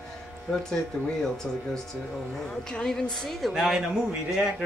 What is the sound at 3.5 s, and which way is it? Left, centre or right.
Speech, centre.